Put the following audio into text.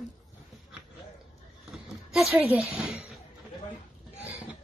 That's pretty good.